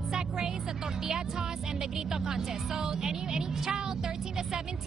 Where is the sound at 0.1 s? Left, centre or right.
Right.